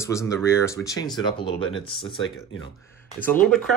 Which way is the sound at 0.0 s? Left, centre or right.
Centre.